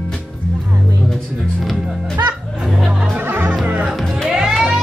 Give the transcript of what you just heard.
Oh, that's the next line.